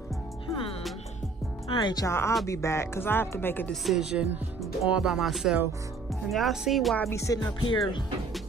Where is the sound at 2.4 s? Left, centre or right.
Left.